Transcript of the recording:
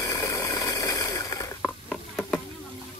(no speech)